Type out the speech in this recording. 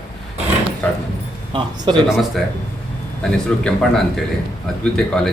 Start ಮಾಡಿ. ಹಾಂ sir. Sir, ನಮಸ್ತೆ. ನನ್ನ ಹೆಸರು ಕೆಂಪಣ್ಣ ಅಂತೇಳಿ, ಅದ್ವಿತೀಯ ಕಾಲೇಜ್.